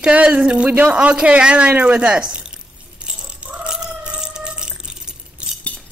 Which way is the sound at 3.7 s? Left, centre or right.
Centre.